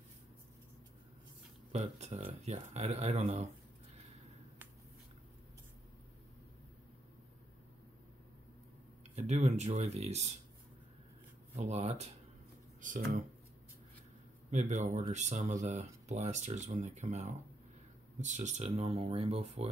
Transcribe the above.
But yeah, I don't know. I do enjoy these a lot, so maybe I'll order some of the blasters when they come out. It's just a normal rainbow foil.